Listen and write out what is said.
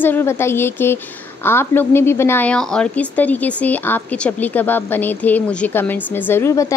ज़रूर बताइए कि आप लोग ने भी बनाया और किस तरीके से आपके चपली कबाब बने थे, मुझे कमेंट्स में ज़रूर बताइए।